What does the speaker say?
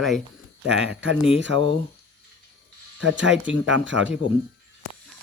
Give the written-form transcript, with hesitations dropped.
อะไร แต่ท่านนี้เขา ถ้าใช่จริงตามข่าวที่ผม